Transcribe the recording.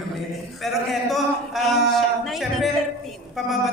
Pero eto, syempre, pababa.